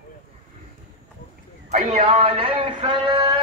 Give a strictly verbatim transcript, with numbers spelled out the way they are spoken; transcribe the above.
Hayya alel felah.